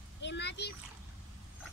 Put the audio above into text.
Immer die.